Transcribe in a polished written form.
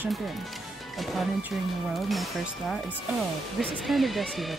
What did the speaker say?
Jump in. Upon entering the world, my first thought is, oh, this is kind of dusty.